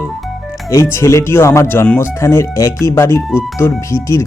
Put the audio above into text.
এই ছেলেটিও আমার জন্মস্থানের একই বাড়ির উত্তর ভিটির।